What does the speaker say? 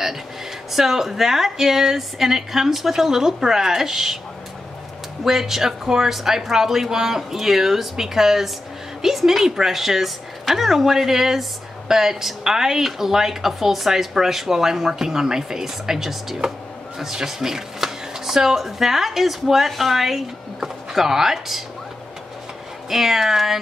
So that is, and it comes with a little brush, which of course I probably won't use because these mini brushes, I don't know what it is, but I like a full-size brush while I'm working on my face. I just do. That's just me. So that is what I got. And